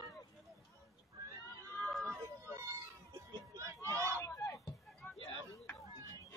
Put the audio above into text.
Yeah.